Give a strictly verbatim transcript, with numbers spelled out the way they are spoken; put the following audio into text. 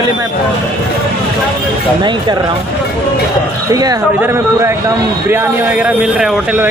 मैं नहीं कर रहा हूँ, ठीक है। और इधर में पूरा एकदम बिरयानी वगैरह मिल रहा है, होटल।